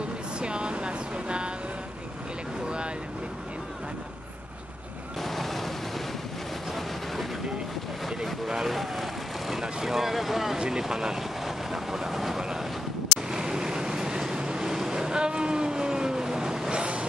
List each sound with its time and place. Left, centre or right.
0.4 s a sound: right
5.2 s boat: centre
8.6 s vehicle: centre
10.8 s speech: centre
11.4 s vehicle: centre
13.3 s vehicle: right
16.7 s a sound: right